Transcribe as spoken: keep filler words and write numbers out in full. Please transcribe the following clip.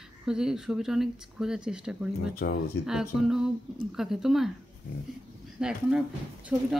খুঁজে ছবিটা অনেক খোঁজার চেষ্টা করি, বাট এখনও কাকে তোমার না, এখন আর ছবিটা।